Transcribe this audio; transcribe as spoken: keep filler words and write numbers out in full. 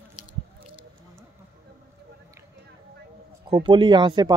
खोपोली यहाँ से।